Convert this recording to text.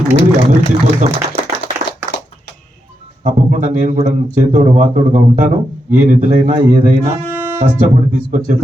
ఊరి అభివృద్ధి కోసం తప్పకుండా నేను కూడా చేతోడు వాతోడుగా ఉంటాను. ఏ నిధులైనా ఏదైనా కష్టపడి తీసుకొచ్చే.